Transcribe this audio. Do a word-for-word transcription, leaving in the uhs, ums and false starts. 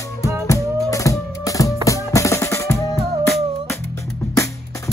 I know.